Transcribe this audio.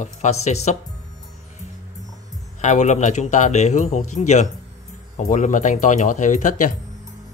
Phase sub. Hai volume này chúng ta để hướng khoảng 9 giờ. Còn volume mà tăng to nhỏ theo ý thích nha.